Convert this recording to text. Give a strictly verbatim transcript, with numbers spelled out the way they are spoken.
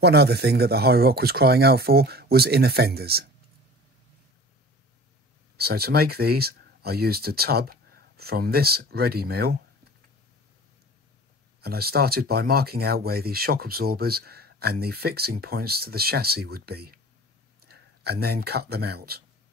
One other thing that the High Rock was crying out for was inner fenders. So to make these, I used a tub from this ready meal, and I started by marking out where the shock absorbers and the fixing points to the chassis would be, and then cut them out.